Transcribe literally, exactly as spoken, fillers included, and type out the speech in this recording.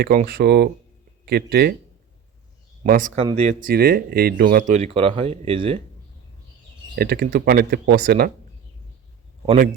এক অংশ কেটে মাঝখান দিয়ে চিরে এই ডোঙা তৈরি করা হয়। এই যে এটা কিন্তু পানিতে পচে না, অনেক।